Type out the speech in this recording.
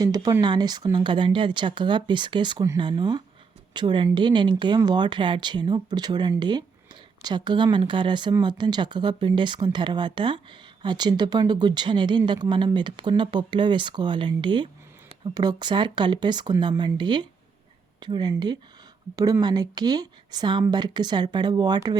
చింతపండు నానేసుకున్నాం కదండి, అది చక్కగా పిసికేసుకుంటున్నాను. చూడండి, నేను ఇంకేం వాటర్ యాడ్ చేయను. ఇప్పుడు చూడండి, చక్కగా మనకు ఆ రసం మొత్తం చక్కగా పిండేసుకున్న తర్వాత ఆ చింతపండు గుజ్జు అనేది ఇందాక మనం మెదుపుకున్న పప్పులో వేసుకోవాలండి. ఇప్పుడు ఒకసారి కలిపేసుకుందామండి. చూడండి, ఇప్పుడు మనకి సాంబార్కి సరిపడా వాటర్.